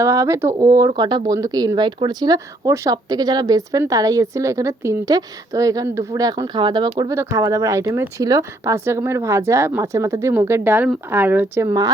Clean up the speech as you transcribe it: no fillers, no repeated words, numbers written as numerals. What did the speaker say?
দাওয়া হবে। তো ও ওর কটা বন্ধুকে ইনভাইট করেছিল, ওর সব থেকে যারা বেস্ট ফ্রেন্ড তারাই এসেছিলো এখানে তিনটে। তো এখানে দুপুরে এখন খাওয়া দাওয়া করবে। তো খাওয়া দাওয়ার আইটেমে ছিল 5 রকমের ভাজা, মাছের মাথা দিয়ে মুগের ডাল আর হচ্ছে মাছ।